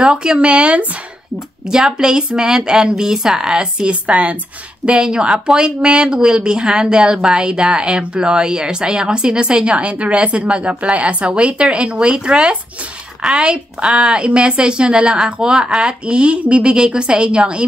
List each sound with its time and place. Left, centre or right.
0.0 s a woman's voice: centre
1.7 s speech: centre
3.9 s a woman's voice: right